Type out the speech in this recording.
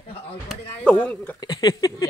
Đủ.